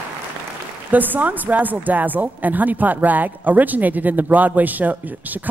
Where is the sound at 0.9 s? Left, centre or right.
Right.